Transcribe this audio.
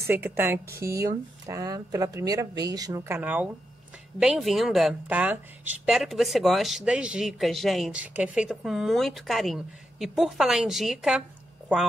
Você que está aqui, tá? Pela primeira vez no canal, bem-vinda, tá? Espero que você goste das dicas, gente, que é feita com muito carinho. E por falar em dica, qual